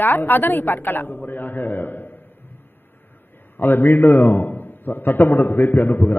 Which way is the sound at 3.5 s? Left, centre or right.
Left.